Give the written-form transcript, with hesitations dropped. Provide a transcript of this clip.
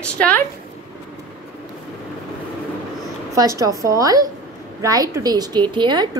Start. First of all, write today's date here.